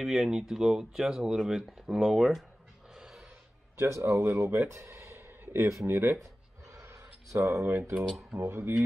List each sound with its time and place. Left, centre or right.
0.0 s speech: centre
2.9 s snort: centre
3.7 s speech: right
6.7 s a sound: right
8.1 s speech: centre
8.4 s speech: right